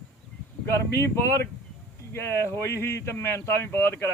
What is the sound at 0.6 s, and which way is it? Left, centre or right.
Speech, left.